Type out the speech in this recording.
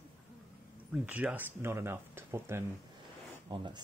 Just not enough to put them on that.